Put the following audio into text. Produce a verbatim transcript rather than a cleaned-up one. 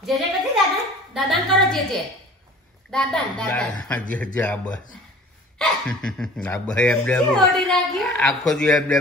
જે જે કરતી દાદા, દાદા કરો જે જે દાદા દાદા. જે જે આ બસ, આ બસ એમ ઓડી રાખ્યું. આખો દિવસ.